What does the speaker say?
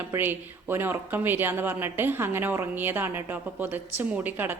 അപ്പോഴേ ഓന് ഉറക്കം വരിക എന്ന് പറഞ്ഞിട്ട് അങ്ങനെ ഉറങ്ങിയതാണ് കേട്ടോ. അപ്പോൾ പുതച്ച് മൂടി.